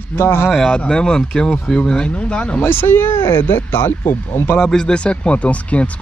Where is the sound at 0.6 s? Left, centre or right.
Centre.